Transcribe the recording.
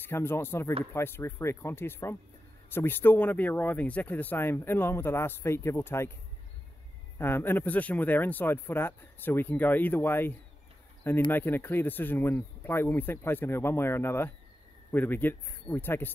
Comes on, it's not a very good place to referee a contest from. So we still want to be arriving exactly the same, in line with the last feet, give or take, in a position with our inside foot up, so we can go either way, and then making a clear decision when we think play's going to go one way or another, whether we take a